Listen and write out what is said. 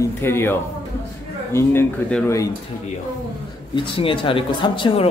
인테리어 있는 그대로의 인테리어. 2층에 잘 있고 3층으로.